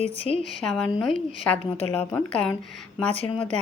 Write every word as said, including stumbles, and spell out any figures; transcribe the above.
দিচ্ছি সামান্যই স্বাদ মতো লবণ, কারণ মাছের মধ্যে।